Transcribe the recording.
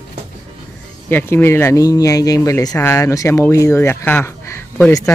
Y aquí mire la niña, ella embelesada, no se ha movido de acá por esta.